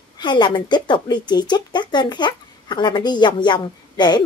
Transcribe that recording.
Hay là mình tiếp tục đi chỉ trích các kênh khác, hoặc là mình đi vòng vòng để.